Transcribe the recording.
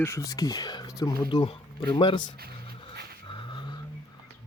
Бишівський в цьому году примерз.